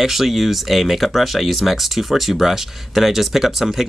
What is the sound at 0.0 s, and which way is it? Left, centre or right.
Speech, centre.